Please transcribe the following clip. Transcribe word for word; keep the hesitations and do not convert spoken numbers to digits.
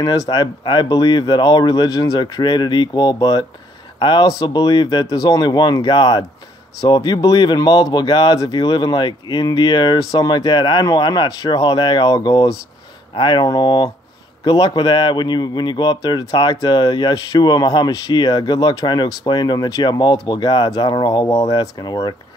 I, I believe that all religions are created equal, but I also believe that there's only one God. So if you believe in multiple gods, if you live in like India or something like that, I'm, I'm not sure how that all goes. I don't know. Good luck with that when you when you go up there to talk to Yeshua HaMashiach. Good luck trying to explain to him that you have multiple gods. I don't know how well that's gonna work.